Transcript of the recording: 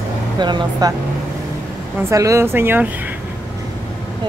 Pero no está. Un saludo, señor.